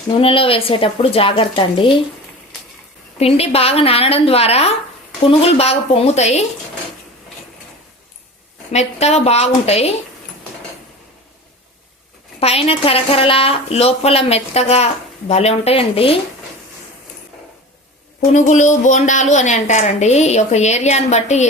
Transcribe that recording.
నూనెలో వేసేటప్పుడు జాగ్రత్త అండి. పిండి బాగా నానడం ద్వారా పునుగులు బాగా పొంగుతాయి, మెత్తగా బాగుంటాయి. పైన కరకరలా లోపల మెత్తగా భలే ఉంటాయండి. పునుగులు బోండాలు అని అంటారండి. ఈ యొక్క ఏరియాని బట్టి.